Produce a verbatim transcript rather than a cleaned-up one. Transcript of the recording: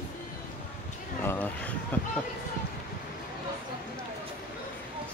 Uh,